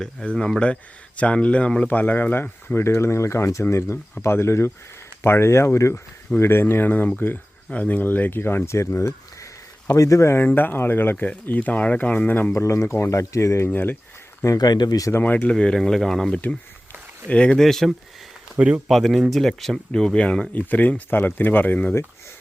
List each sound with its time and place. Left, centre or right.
0.0 s speech: centre
1.9 s speech: left
2.8 s speech: left
10.4 s speech: left
12.5 s speech: left
14.6 s speech: left
15.2 s speech: left
15.5 s speech: centre
20.5 s speech: left